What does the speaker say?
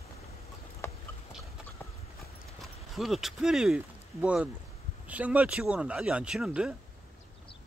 그래도 특별히 뭐 생말치고는 난리 안 치는데?